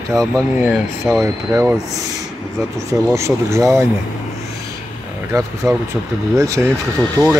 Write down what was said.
Albanije stao je prevoz zato što je loše održavanje gradskog saobraćajnog preduzeća i infrastrukture.